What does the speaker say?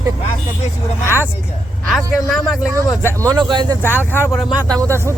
আজকে না মাখলে কি হবো? মনে করেন যে জাল খাওয়ার পরে মাথা মাথা।